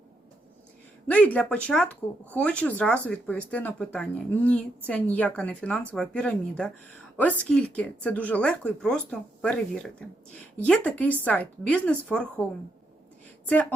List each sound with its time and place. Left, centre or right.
1.0 s speech: centre
13.5 s speech: centre